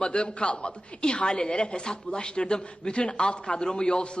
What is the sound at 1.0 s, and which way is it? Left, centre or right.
A man's voice, left.